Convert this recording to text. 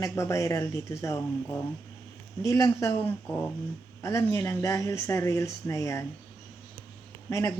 Nagba-viral dito sa Hong Kong. Hindi lang sa Hong Kong. Alam niyo nang dahil sa Reels na yan, may